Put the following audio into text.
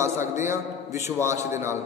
سکدے ہاں وشواس دے نال۔